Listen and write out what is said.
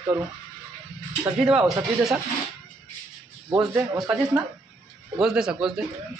करू. सब्जी दे बाबा, सब्जी दे सर, गोश्त दे, गोश्त खातीस ना, गोश्त दे सर, गोश्त दे.